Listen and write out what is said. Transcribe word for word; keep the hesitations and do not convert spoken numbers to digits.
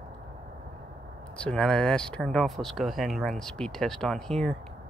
So now that that's turned off, let's go ahead and run the speed test on here.